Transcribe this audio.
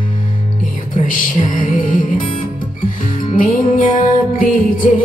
И прощай меня, обидев.